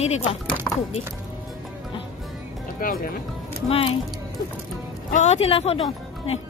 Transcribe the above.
นี่ดีกว่า ถูกดิ เอาเก้าเหรียญไหม ไม่โอ้ที่รักเขาโดนเนี่ย